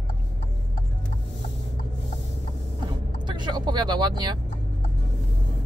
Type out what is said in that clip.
No, także opowiada ładnie.